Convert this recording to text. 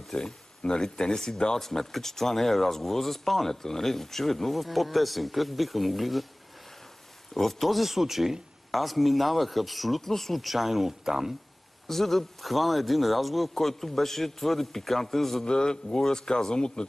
Нали, те не си дават сметка, че това не е разговор за спалнята. Нали? Очевидно, в по-тесен кръг биха могли да... В този случай аз минавах абсолютно случайно оттам, за да хвана един разговор, който беше твърде пикантен, за да го разказвам от